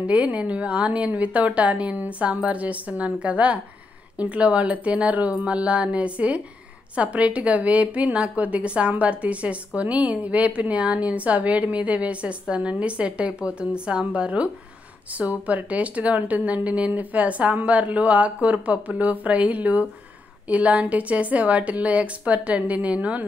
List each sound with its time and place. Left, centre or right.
0.0 s a woman's voice: right